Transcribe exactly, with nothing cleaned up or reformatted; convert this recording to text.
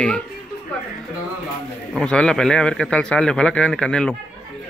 Vamos a ver la pelea, a ver qué tal sale. Ojalá que gane Canelo.